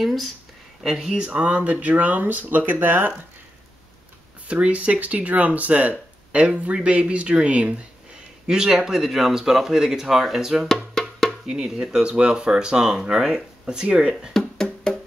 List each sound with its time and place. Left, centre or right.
0.0 s speech: centre
0.8 s speech: centre; by 3.1 s right
4.5 s speech: right; by 10.7 s centre
11.0 s music: centre
11.4 s speech: centre
14.3 s music: centre